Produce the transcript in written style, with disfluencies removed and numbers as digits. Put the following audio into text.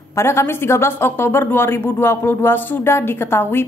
Pada Kamis 13 Oktober 2022 sudah diketahui.